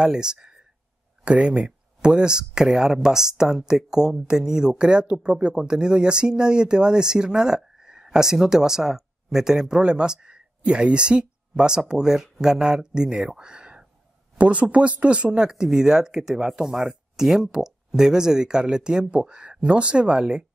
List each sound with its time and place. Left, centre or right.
0.0 s speech: centre